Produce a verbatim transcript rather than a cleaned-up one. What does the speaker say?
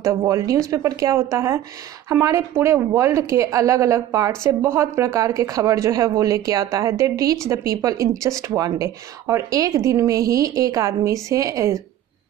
The world. Newspaper क्या होता है? हमारे पूरे वर्ल्ड के अलग अलग पार्ट से बहुत प्रकार के खबर जो है वो लेके आता है। They reach the people in just one day. और एक दिन में ही एक आदमी से।